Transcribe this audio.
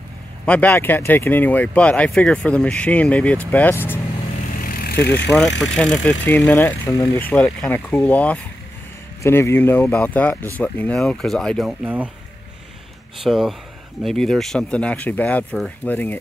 My back can't take it anyway, but I figure for the machine, maybe it's best to just run it for 10 to 15 minutes and then just let it kind of cool off. If any of you know about that, just let me know, because I don't know. So maybe there's something actually bad for letting it